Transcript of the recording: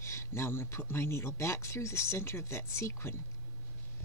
Now I'm going to put my needle back through the center of that sequin.